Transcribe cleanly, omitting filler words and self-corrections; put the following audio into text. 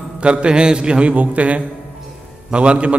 करते हैं इसलिए हम ही भोगते हैं। भगवान की।